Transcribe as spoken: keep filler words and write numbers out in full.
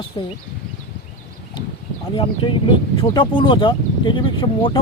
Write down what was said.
रस्ता आहे आणि आमच्या इकडे एक छोटा पूल होता, त्याच्यापेक्षा मोठा.